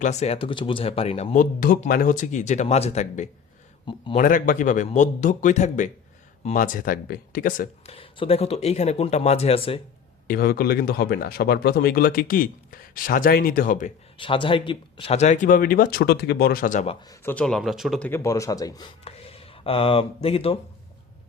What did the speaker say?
ক্লাসে এত কিছু বোঝাতে পারি না। মধ্যক মানে হচ্ছে কি, যেটা মাঝে থাকবে। মনে রাখবা কিভাবে, মধ্যক কই থাকবে? মাঝে থাকবে, ঠিক আছে? সো দেখো তো এইখানে কোনটা মাঝে আছে। এভাবে করলে কিন্তু হবে না। সবার প্রথম এগুলাকে কি সাজাই নিতে হবে। সাজায় কিভাবে নিবা? ছোট থেকে বড় সাজাবা। তো চলো আমরা ছোট থেকে বড় সাজাই। দেখি তো।